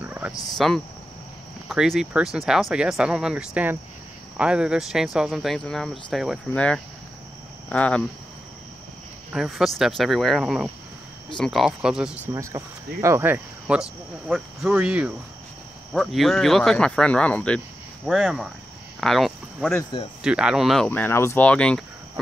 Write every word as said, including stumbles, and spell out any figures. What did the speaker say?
It's some crazy person's house, I guess. I don't understand either. There's chainsaws and things, and I'm gonna just stay away from there. Um, I hear footsteps everywhere. I don't know. Some golf clubs. There's some nice golf. Oh, hey. What's... What, what? Who are you? Where, where am you you look like I? my friend Ronald, dude. Where am I? I don't... What is this? Dude, I don't know, man. I was vlogging.